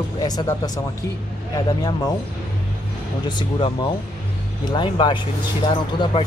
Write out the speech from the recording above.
Essa adaptação aqui é a da minha mão, onde eu seguro a mão. E lá embaixo eles tiraram toda a parte.